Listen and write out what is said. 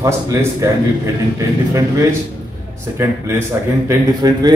First place can be filled in 10 different ways, second place again 10 different ways.